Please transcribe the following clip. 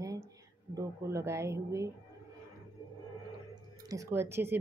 हैं डो को लगाए हुए। इसको अच्छे से।